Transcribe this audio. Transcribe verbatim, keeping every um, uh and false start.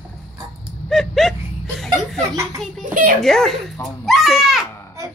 Are you videotaping? Yeah. Oh my god.